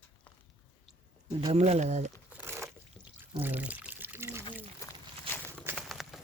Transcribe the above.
డ్రమ్ములలో కాదు.